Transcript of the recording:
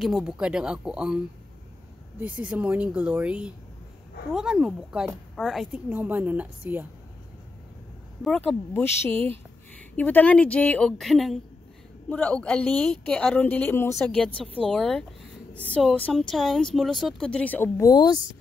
Mo bukad ang ako ang, this is a morning glory. Pero man mo bukad or I think no man na siya. Bro ka bushy. Ibutangan ni Jay og kanang mura og ali kay aron dili mo sagyad sa floor. So sometimes mulusot ko diri sa ubos.